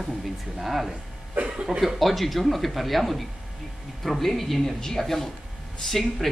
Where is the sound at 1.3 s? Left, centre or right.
Right.